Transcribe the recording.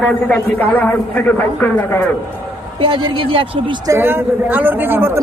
পেঁয়াজের কেজি 120 টাকা, আলুর কেজি বর্তমানে।